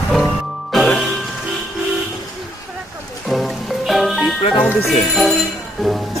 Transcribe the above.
পিঁপড়া কামড় দিছে?